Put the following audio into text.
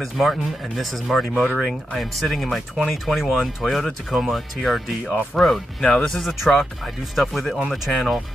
Is Martin, and this is Marty Motoring. I am sitting in my 2021 Toyota Tacoma TRD Off-Road. Now, this is a truck. I do stuff with it on the channel.